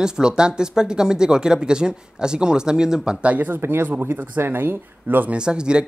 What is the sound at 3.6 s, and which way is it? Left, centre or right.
Speech, right.